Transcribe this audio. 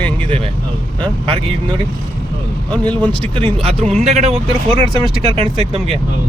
ಹೆಂಗಿದ್ದೇವೆ. Park ಇದು ನೋಡಿ. ಅವ್ನು ಎಲ್ಲಿ ಒಂದು ಸ್ಟಿಕ್ಕರ್ ಅದ್ರ ಮುಂದೆಗಡೆ ಹೋಗ್ತಾರೆ, 407 ಸ್ಟಿಕ್ಕರ್ ಕಾಣಿಸ್ತಾ ಇತ್ತು ನಮಗೆ.